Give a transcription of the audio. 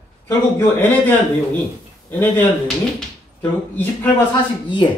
결국 요 n에 대한 내용이 결국 28과 42에.